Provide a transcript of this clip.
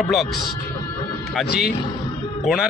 Blogs. ଆଜି କୋଣାର୍କ।